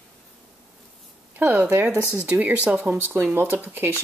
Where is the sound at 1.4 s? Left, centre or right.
Right.